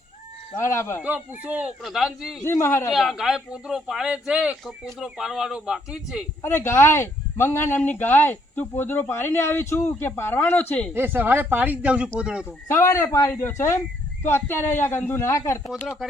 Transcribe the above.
બરાબર. તો પૂછો પ્રધાનજી જી મહારાજા. કે આ ગાય પોદરો પાડે છે કે પોદરો પાડવાનો બાકી છે? અરે ગાય, મંગા નામની ગાય, તું પોદરો પાડીને આવી છું કે પારવાનો છે? એ સવારે પાડી જ દઉં છું પોદળો તો. સવારે પાડી દો છો એમ? તો અત્યારે અહીંયા ગંદુ ના કરતા. પોદરો.